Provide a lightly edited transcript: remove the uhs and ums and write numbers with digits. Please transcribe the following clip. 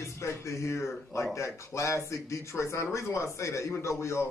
Expect to hear like that classic Detroit sound. The reason why I say that, even though we all